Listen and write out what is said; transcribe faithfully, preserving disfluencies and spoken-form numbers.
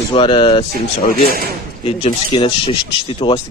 زوار السي المسعودي يجي مسكينه الشتي.